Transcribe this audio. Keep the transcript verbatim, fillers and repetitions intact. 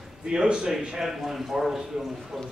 The Osage had one in Bartlesville and closed.